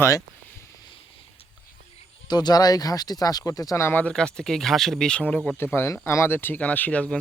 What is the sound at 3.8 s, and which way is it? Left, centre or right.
Speech, left.